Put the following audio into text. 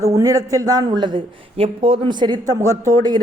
உன்னிடத்தில் தான் உள்ளது. எப்போதும் சிரித்த முகத்தோடு.